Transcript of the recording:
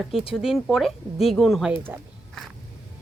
কিছুদিন পরে দ্বিগুণ হয়ে যাবে।